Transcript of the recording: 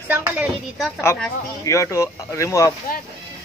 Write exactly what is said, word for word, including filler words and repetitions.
Saan ko lalagay dito? Sa Up. plastic? You have to remove up.